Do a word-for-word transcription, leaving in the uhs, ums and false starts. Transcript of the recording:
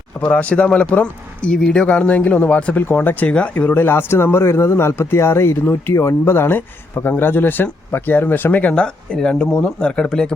അപ്പോൾ റാഷിദ മലപ്പുറം ഈ വീഡിയോ കാണുന്നതെങ്കിൽ ഒന്ന് വാട്സപ്പിൽ കോൺടാക്ട് ചെയ്യുക. ഇവരുടെ ലാസ്റ്റ് നമ്പർ വരുന്നത് നാൽപ്പത്തി ആറ് ഇരുന്നൂറ്റി ഒൻപതാണ്. അപ്പോൾ കൺഗ്രാജുലേഷൻ. ബാക്കി ആരും വിഷമിക്കണ്ട. ഇനി രണ്ടും മൂന്നും നറുക്കെടുപ്പിലേക്ക്.